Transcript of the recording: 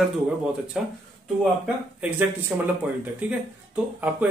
दर्द होगा बहुत अच्छा, तो वो आपका एग्जैक्ट इसका मतलब पॉइंट है, ठीक है। तो आपको।